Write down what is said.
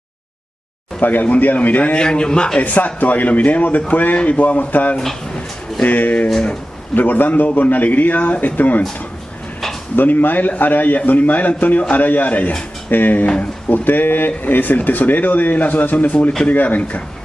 Para que algún día lo miremos. 10 años más. Exacto, para que lo miremos después y podamos estar recordando con alegría este momento. Don Ismael Araya, don Ismael Antonio Araya Araya, usted es el tesorero de la Asociación de Fútbol Histórica de Renca.